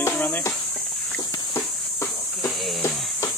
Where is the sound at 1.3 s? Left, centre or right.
Left.